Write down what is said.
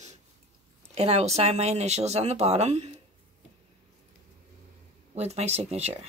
And I will sign my initials on the bottom with my signature.